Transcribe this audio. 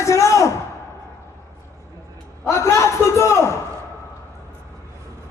चलो। अतराज कूचू।